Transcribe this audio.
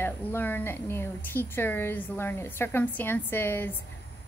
learn new teachers, learn new circumstances.